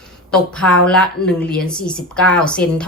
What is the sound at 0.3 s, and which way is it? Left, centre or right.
A woman's voice, centre.